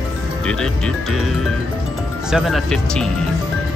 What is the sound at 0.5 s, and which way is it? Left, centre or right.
Speech, centre.